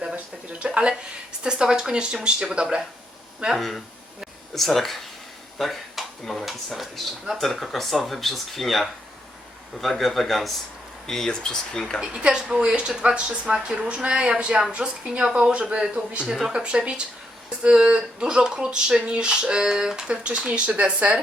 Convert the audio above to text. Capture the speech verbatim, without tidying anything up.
Dawać takie rzeczy, ale stestować koniecznie musicie, bo dobre. Nie? Mm. Serek, tak? Tu mam jakiś serek jeszcze. No. Ser kokosowy, brzoskwinia. Wege Vegans. I jest brzoskwinka. I, I też były jeszcze dwa, trzy smaki różne. Ja wzięłam brzoskwiniową, żeby tą wiśnię Mhm. trochę przebić. Jest y, dużo krótszy niż y, ten wcześniejszy deser.